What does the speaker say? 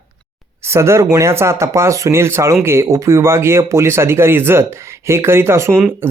सदर गुन्ह्याचा तपास सुनील साळुंके, उपविभागीय पोलीस अधिकारी जत हे करीत असून.